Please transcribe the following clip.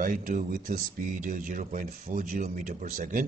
Right with a speed 0.40 meter per second.